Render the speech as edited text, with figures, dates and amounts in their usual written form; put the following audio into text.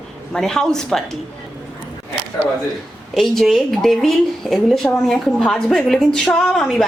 মানে house party. এই যে এগ ডেভিল, এগুলো সব আমি এখন ভাজবো। এগুলো কিন্তু সব আমি।